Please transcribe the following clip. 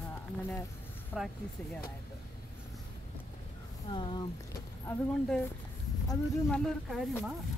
അങ്ങനെ പ്രാക്ടീസ് ചെയ്യാനായിട്ട്. അതുകൊണ്ട് അതൊരു നല്ലൊരു കാര്യമാണ്.